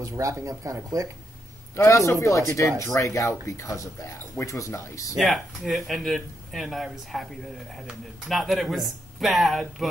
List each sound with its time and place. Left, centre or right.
0.0 s speech: right
1.8 s speech: left
5.2 s speech: centre
8.3 s speech: centre